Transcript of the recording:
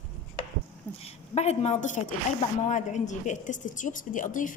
بعد ما ضفت الأربع مواد عندي بال test tubes بدي أضيف.